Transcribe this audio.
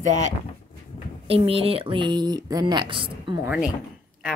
Vet immediately the next morning.